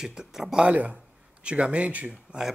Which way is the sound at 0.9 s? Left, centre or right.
Right.